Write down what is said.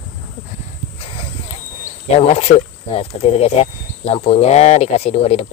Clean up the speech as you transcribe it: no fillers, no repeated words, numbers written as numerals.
Yang masuk. Nah, seperti itu guys ya. Lampunya dikasih dua di depan.